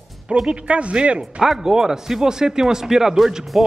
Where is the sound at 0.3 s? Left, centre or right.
Right.